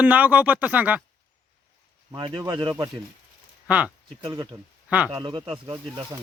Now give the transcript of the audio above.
नाव, गाव, पत्ता सांगा. महादेव बाजीराव पाटील. चिखलगठण, तालुका तासगाव, जिल्हा सांगली.